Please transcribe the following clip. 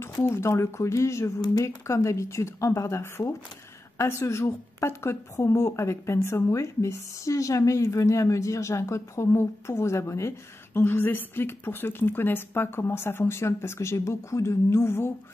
Trouve dans le colis, je vous le mets comme d'habitude en barre d'infos. À ce jour, pas de code promo avec Pensomeway, mais si jamais il venait à me dire j'ai un code promo pour vos abonnés, donc je vous explique pour ceux qui ne connaissent pas comment ça fonctionne, parce que j'ai beaucoup de nouveaux